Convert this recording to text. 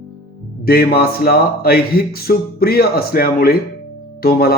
देमासला ऐहिक सुख प्रिय असल्यामुळे तो मला.